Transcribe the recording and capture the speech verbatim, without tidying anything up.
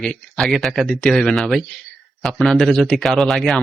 আগে টাকা দিতে হইবে না ভাই। আপনাদের যদি কারো লাগে।